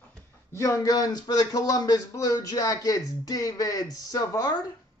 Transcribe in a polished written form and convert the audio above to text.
Young Guns for the Columbus Blue Jackets, David Savard.